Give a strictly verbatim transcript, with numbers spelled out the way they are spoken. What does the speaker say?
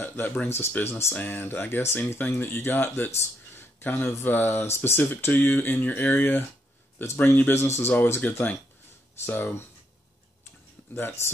That brings us business, and I guess anything that you got that's kind of uh, specific to you in your area that's bringing you business is always a good thing. So that's